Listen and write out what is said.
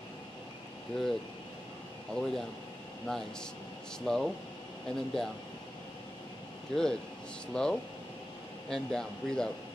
Good. All the way down. Nice. Slow, and then down. Good. Slow, and down. Breathe out.